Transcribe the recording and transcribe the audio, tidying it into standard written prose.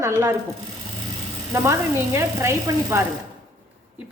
நல்லா இருக்கும். இந்த மாதிரி நீங்கள் ட்ரை பண்ணி பாருங்கள்.